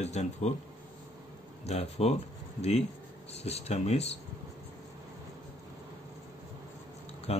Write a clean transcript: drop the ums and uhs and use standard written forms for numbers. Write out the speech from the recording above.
Less than 4. Therefore, the system is